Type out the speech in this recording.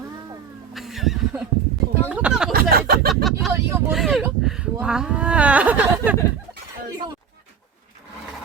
이거 효과 못 살지. 이거 뭐지 이거? 와. 이거.